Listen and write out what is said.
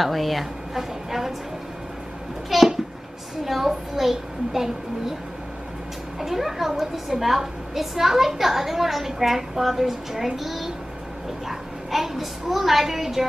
That way, yeah. Okay, that one's good. Okay, Snowflake Bentley. I do not know what this is about. It's not like the other one on the grandfather's journey. But yeah. And the school library journal.